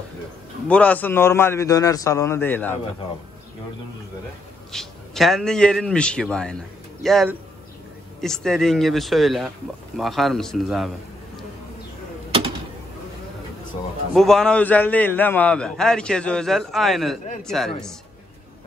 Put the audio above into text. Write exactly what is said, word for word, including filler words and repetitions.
Burası normal bir döner salonu değil abi. Evet abi. Gördüğünüz üzere. Kendi yerinmiş gibi aynı. Gel istediğin gibi söyle. Bakar mısınız abi? Salata. Bu bana özel değil değil mi abi? Herkese özel aynı Herkes servis.